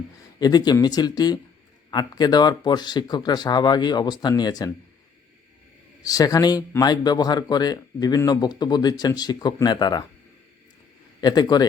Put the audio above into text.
এদিকে মিছিলটি আটকে দেওয়ার পর শিক্ষকরা শাহবাগেই অবস্থান নিয়েছেন। সেখানেই মাইক ব্যবহার করে বিভিন্ন বক্তব্য দিচ্ছেন শিক্ষক নেতারা। এতে করে।